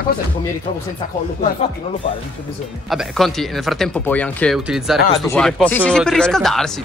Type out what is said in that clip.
Cosa tipo mi ritrovo senza collo così? No, infatti non lo fare, non c'è bisogno. Vabbè, Conti, nel frattempo puoi anche utilizzare questo qua. Che posso Sì, per riscaldarsi.